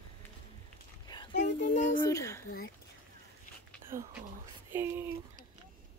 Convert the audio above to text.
Glued the whole thing.